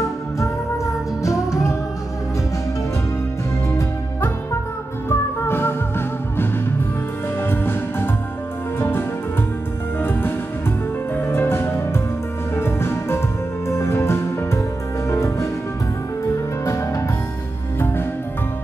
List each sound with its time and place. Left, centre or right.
0.4 s music: left
5.1 s music: left
16.6 s music: left
17.7 s music: left